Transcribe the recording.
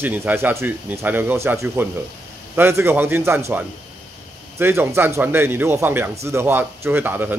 你才下去，你才能够下去混合。但是这个黄金战船这一种战船类，你如果放两只的话，就会打得很。